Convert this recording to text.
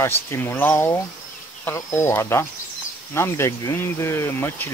Aș stimula-o, oua, da? N-am de gând măcile.